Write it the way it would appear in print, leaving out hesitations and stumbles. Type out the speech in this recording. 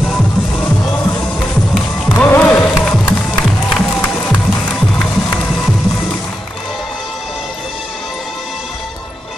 All right.